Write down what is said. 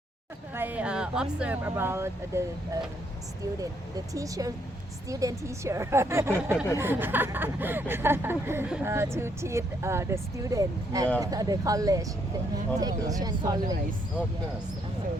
ไป observe about the student, the teacher, student teacher to teach the student at the college, the technician college. Okay. Yes.